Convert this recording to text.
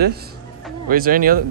This? Wait, is there any other?